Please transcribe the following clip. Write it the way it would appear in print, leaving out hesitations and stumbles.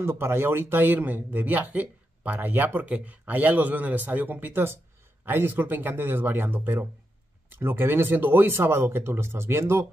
Para allá ahorita irme de viaje, para allá, porque allá los veo en el estadio, compitas. Ay, disculpen que ande desvariando, pero lo que viene siendo hoy sábado que tú lo estás viendo.